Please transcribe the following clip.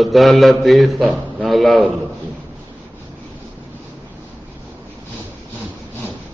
תודה لطيفة، لا والله.